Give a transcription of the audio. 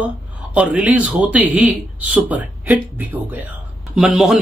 और रिलीज होते ही सुपरहिट भी हो गया। मनमोहन।